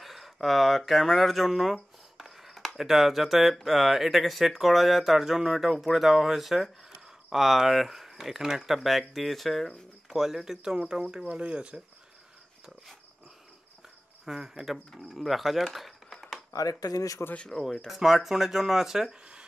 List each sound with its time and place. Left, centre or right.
0.0 s a sound: centre
2.8 s speech: centre; by 11.8 s right
14.2 s speech: centre
17.2 s speech: left
17.8 s speech: centre